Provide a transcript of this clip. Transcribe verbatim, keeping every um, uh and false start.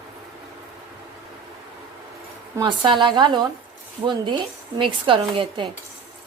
मसाला घालून बुंदी मिक्स करून घेते.